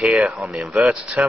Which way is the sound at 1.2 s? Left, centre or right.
Right.